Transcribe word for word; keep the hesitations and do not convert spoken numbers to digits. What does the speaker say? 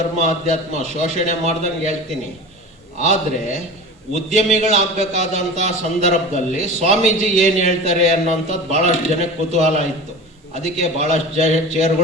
ಧರ್ಮ, ಅಧ್ಯಾತ್ಮ ಶೋಷಣೆ ಮಾಡ್ದಂಗೆ ಹೇಳ್ತೀನಿ. ಆದರೆ ಉದ್ಯಮಿಗಳಾಗಬೇಕಾದಂಥ ಸಂದರ್ಭದಲ್ಲಿ ಸ್ವಾಮೀಜಿ ಏನು ಹೇಳ್ತಾರೆ ಅನ್ನೋಂಥದ್ದು ಭಾಳಷ್ಟು ಜನಕ್ಕೆ ಕುತೂಹಲ ಇತ್ತು. ಅದಕ್ಕೆ ಭಾಳಷ್ಟು ಜ ಚೇರ್ಗಳು.